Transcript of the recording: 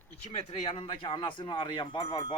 2 metre yanındaki anasını arayan barbar.